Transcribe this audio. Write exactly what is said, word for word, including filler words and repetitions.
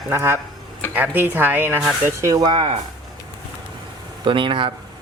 นะครับ แอปที่ใช้นะครับ จะชื่อว่า ตัวนี้นะครับ